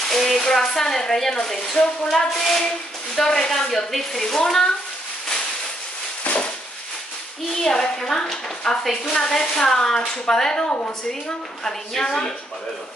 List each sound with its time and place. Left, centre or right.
0.1 s speech: centre
7.6 s speech: centre
11.6 s speech: centre